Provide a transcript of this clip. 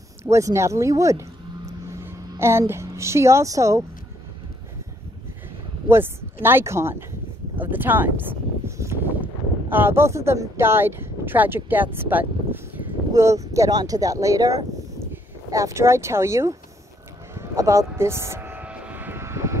Was Natalie Wood. And she also was an icon of the times. Both of them died tragic deaths, but we'll get on to that later after I tell you about this.